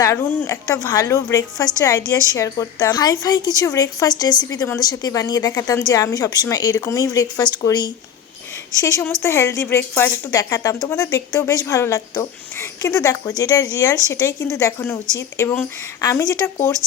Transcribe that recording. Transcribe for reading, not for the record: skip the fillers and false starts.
দারুণ একটা ভালো ব্রেকফাস্টের আইডিয়া শেয়ার করতাম, হাই ফাই কিছু ব্রেকফাস্ট রেসিপি তোমাদের সাথে বানিয়ে দেখাতাম যে আমি সবসময় এরকমই ব্রেকফাস্ট করি, সেই সমস্ত হেলদি ব্রেকফাস্ট একটু দেখাতাম, তোমাদের দেখতেও বেশ ভালো লাগতো। কিন্তু দেখো, যেটা রিয়াল সেটাই কিন্তু দেখানো উচিত এবং আমি যেটা করছি।